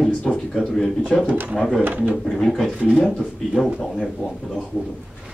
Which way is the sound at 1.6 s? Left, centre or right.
Centre.